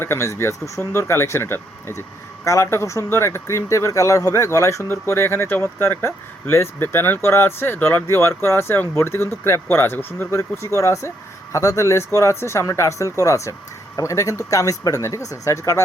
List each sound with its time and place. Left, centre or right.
0.0 s speech: left
2.4 s speech: left